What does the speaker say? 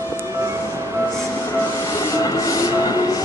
(no speech)